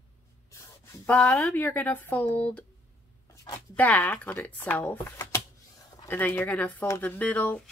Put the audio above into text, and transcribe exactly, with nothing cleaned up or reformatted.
Bottom, you're gonna fold back on itself, and then you're gonna fold the middle.